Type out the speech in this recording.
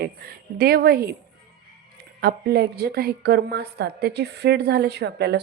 देवही आपले जे काही कर्म असतात त्याची फेड झाल्याशिवाय आपल्याला.